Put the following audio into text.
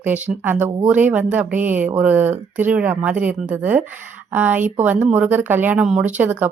அந்த ஊரே வந்து அப்படியே ஒரு திருவிழா மாதிரி இருந்தது. இப்போ வந்து முருகர் கல்யாணம் முடிச்சதுக்கு.